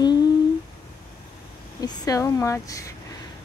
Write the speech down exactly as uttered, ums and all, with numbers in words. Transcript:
It's so much.